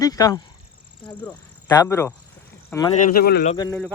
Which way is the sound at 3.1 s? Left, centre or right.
Left.